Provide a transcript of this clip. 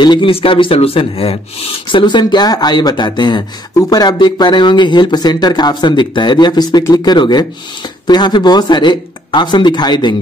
लेकिन इसका भी सोल्यूशन है। सोल्यूशन क्या है आइए बताते हैं। ऊपर आप देख पा रहे होंगे हेल्प सेंटर का ऑप्शन दिखता है। यदि आप इस पर क्लिक करोगे तो यहाँ पे बहुत सारे ऑप्शन दिखाई देंगे।